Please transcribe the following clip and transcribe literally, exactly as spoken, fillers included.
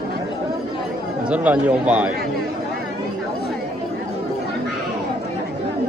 Rất là nhiều vải.